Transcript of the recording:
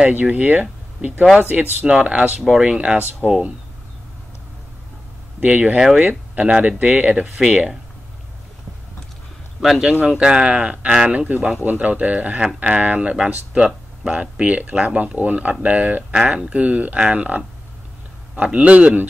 Are you here? Because it's not as boring as home. There you have it, another day at the fair. បាទអញ្ចឹងក្នុងការអានហ្នឹងគឺបងប្អូនត្រូវតែហាត់អានឲ្យបានស្ទាត់បាទពាក្យខ្លះបងប្អូនអត់ដែលអានគឺអានអត់លឿន។